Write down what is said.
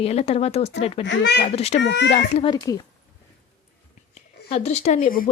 ఏళ్ల తర్వాత వస్తున్నటువంటి యొక్క అదృష్టము ఈ రాశుల వారికి అదృష్టాన్ని.